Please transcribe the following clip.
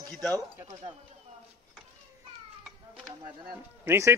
Guidão? Quer cortar? Tá moeda nela? Nem sei.